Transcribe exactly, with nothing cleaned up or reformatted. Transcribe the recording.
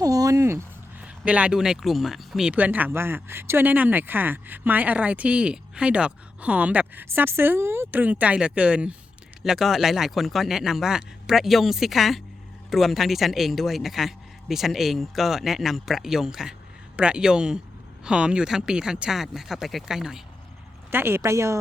คน เวลาดูในกลุ่มอ่ะมีเพื่อนถามว่าช่วยแนะนำหน่อยค่ะ ไม้อะไรที่ให้ดอกหอมแบบซาบซึ้งตรึงใจเหลือเกิน แล้วก็หลาย ๆ คนก็แนะนำว่าประยงสิคะ รวมทั้งดิฉันเองด้วยนะคะ ดิฉันเองก็แนะนำประยงค่ะ ประยงหอมอยู่ทั้งปีทั้งชาตินะเข้าไปใกล้ๆหน่อย จ้าเอประย